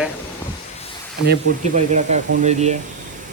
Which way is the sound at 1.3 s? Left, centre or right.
Right.